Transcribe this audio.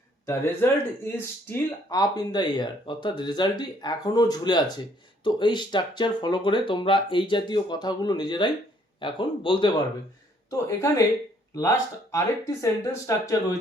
The result is still up in the air, অর্থাৎ রেজাল্টটি এখনও ঝুলে আছে। তো এই স্ট্রাকচার ফলো করে তোমরা এই জাতীয় কথাগুলো নিজেরাই এখন বলতে পারবে। তো এখানে লাস্ট আরেকটি সেন্টেন্স স্ট্রাকচার রয়েছে।